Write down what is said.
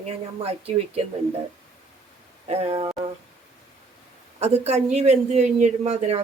ഞാൻ മാറ്റി വെക്കുന്നുണ്ട്. അത് കഞ്ഞി വെന്ത് കഴിഞ്ഞിടുമ്പോൾ അതിനകത്ത്.